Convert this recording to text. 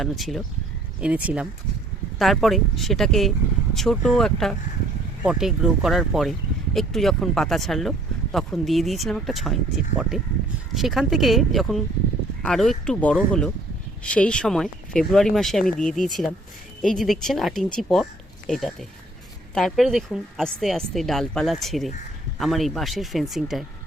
ছিল, এনেছিলাম। তারপরে সেটাকে ছোট একটা পটে গ্রো করার পরে একটু যখন পাতা ছাড়লো তখন দিয়ে দিয়েছিলাম একটা 6 ইঞ্চির পটে। সেখান থেকে যখন আরও একটু বড় হলো সেই সময় ফেব্রুয়ারি মাসে আমি দিয়ে দিয়েছিলাম এই যে দেখছেন 8 ইঞ্চি পট এটাতে। তারপরে দেখুন আস্তে আস্তে ডালপালা ছেড়ে আমার এই বাঁশের ফেন্সিংটায়।